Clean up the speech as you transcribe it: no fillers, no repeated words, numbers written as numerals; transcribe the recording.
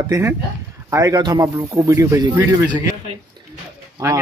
आते हैं, आएगा तो हम आप लोग को वीडियो भेजेंगे। वीडियो भेजेंगे। हाँ।